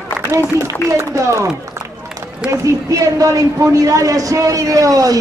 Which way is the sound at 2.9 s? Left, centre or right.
Right.